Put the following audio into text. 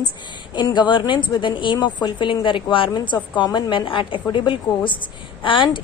In governance with an aim of fulfilling the requirements of common men at affordable costs and